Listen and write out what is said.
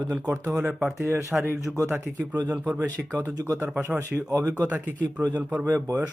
আবেদন করতে হলে প্রার্থীদের শারীরিক যোগ্যতা কী কী প্রয়োজন পড়বে, শিক্ষাগত যোগ্যতার পাশাপাশি অভিজ্ঞতা কী কী প্রয়োজন পড়বে, বয়স।